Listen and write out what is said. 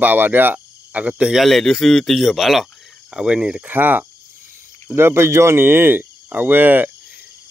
ဘၣ်ဘၣ်ဒီး အကတၢၢ်ယါလဲၣ်ဒုးသုတယၢၢ်ဘၣ်လီၤ. အဝဲန့ၣ်တခါ ဒီးပယီၤန့ၣ် အဝဲ